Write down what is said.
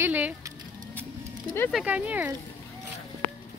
Ili. Kujdes se ka njerëz.